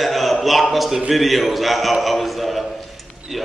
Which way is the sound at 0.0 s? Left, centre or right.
Centre.